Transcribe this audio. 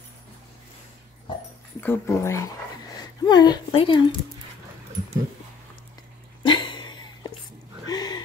Good boy. Come on, lay down.